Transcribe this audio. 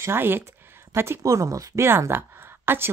Şayet patik burnumuz bir anda açılır.